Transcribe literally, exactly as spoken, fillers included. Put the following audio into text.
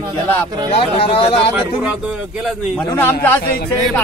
केला आपण. या ठरावाला आता तुम्ही केलाच नाही. म्हणून आमचं असं इच्छा आहे का.